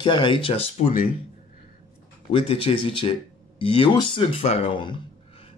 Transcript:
Chiar aici spune, uite ce zice, eu sunt faraon.